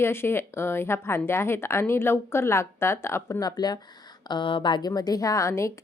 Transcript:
असे ह्या फांद्या आहेत आणि लवकर लागतात. आपण आपल्या बागेमध्ये ह्या अनेक.